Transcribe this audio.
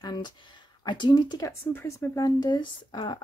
And I do need to get some Prisma blenders.